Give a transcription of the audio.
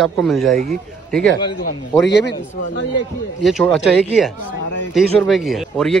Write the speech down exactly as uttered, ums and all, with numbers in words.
आपको मिल जाएगी, ठीक है। और ये भी ये छोड़, अच्छा एक ही है, तीस रुपए की है। और ये।